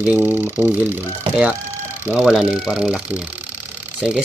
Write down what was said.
Mapunggil doon. Kaya nawawala na yung parang lock niya. So guys,